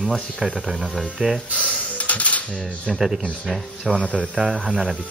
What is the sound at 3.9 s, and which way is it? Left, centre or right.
A man's voice, centre.